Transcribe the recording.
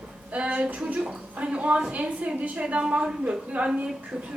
Çocuk hani o an en sevdiği şeyden mahrum bırakılıyor. Anne hep kötü.